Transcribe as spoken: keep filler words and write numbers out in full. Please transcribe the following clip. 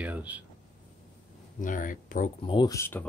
Is. All right, broke most of